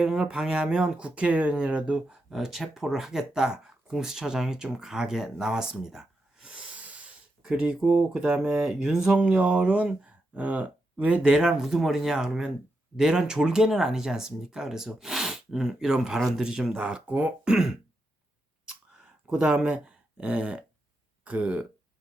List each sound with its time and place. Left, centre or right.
0.0 s speech: centre
2.3 s speech: centre
5.8 s a sound: centre
6.5 s a sound: right
6.8 s breathing: right
7.8 s speech: centre
8.8 s speech: centre
9.1 s speech: right
11.6 s speech: centre
12.1 s speech: centre
17.1 s speech: right
17.4 s speech: centre
19.3 s speech: right